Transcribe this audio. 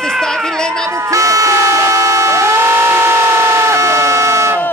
This time in lane number 4.